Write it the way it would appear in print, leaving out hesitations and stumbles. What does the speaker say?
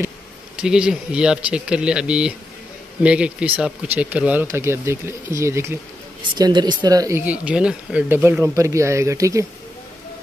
ठीक है जी, ये आप चेक कर ले। अभी मैं एक एक पीस आपको चेक करवा रहा हूँ ताकि आप देख लें। ये देख लें, इसके अंदर इस तरह एक जो है ना डबल रोम्पर भी आएगा, ठीक है।